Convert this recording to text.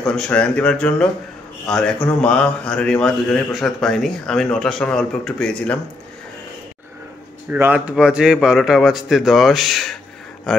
এখন শয়ান দেওয়ার জন্য। আর এখনও মা আর রিমা দুজনেই প্রসাদ পায়নি। আমি 9টার সময় অল্প একটু পেয়েছিলাম। রাত বাজে 12টা বাজতে 10। আর